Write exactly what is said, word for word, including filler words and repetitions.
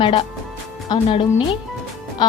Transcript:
మెడ, ఆ నడుముని.